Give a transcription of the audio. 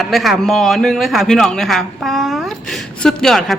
เลยค่ะหม้อหนึ่งเลยค่ะ พี่น้องนะคะป๊าดสุดยอดค่ะ